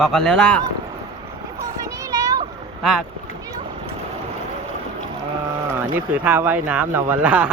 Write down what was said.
บอกกันแล้วล่ะ พี่ภูมิมานี่เร็ว ล่ะ นี่คือท่าว่ายน้ำนาวาร่า